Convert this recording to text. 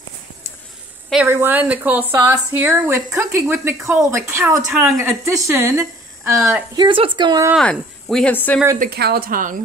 Hey everyone, Nicole Sauce here with Cooking with Nicole, the cow tongue edition. Here's what's going on. We have simmered the cow tongue.